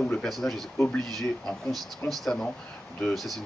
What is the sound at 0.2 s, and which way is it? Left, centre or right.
Speech, centre.